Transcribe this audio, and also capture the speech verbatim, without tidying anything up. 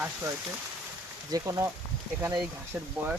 ঘাস রয়েছে, যে কোনো এখানে এই ঘাসের বয়স।